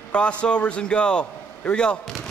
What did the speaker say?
Crossovers and go. Here we go.